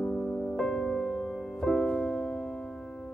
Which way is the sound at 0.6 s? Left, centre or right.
Centre.